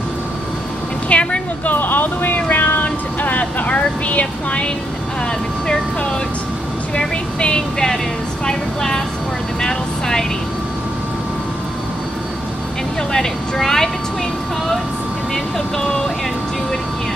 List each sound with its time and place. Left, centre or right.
1.0 s vehicle: left
1.7 s vehicle: left
7.0 s vehicle: left
8.5 s a woman's voice: centre
9.6 s vehicle: centre
13.6 s a woman's voice: centre
15.3 s speech: centre